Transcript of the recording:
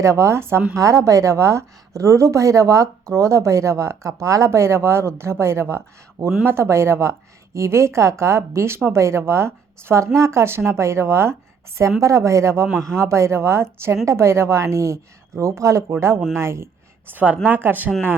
భైరవ, సంహార భైరవ, రురు భైరవ, క్రోధ భైరవ, కపాల భైరవ, రుద్ర భైరవ, ఉన్మత భైరవ. ఇవే కాక భీష్మ భైరవ, స్వర్ణాకర్షణ భైరవ, శంబర భైరవ, మహాభైరవ, చండ భైరవ అనే రూపాలు కూడా ఉన్నాయి. స్వర్ణాకర్షణ.